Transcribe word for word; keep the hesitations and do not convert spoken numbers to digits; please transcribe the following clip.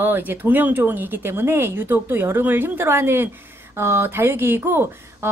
이제 동형종이기 때문에 유독 또 여름을 힘들어하는 어, 다육이이고. 어,